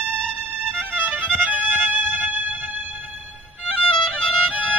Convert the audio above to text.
(no speech)